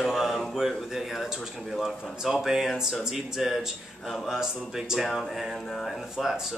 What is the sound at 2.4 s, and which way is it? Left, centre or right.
A man's voice, centre.